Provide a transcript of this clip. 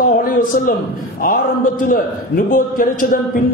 அலைஹி வஸல்லம் ஆரம்பத்துல நுபுவத் கிடைச்சதன்.